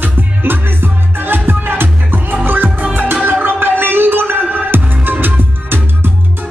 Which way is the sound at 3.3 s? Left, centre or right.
Right.